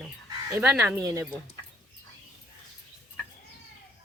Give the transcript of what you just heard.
এবার নামিয়ে নেব।